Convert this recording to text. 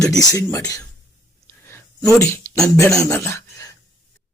Decide ಮಾಡಿ ನೋಡಿ, ನಾನು ಬೇಡ ಅನ್ನಲ್ಲ.